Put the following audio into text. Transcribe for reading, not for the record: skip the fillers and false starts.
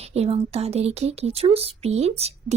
এবং তাদেরকে কিছু স্পিচ।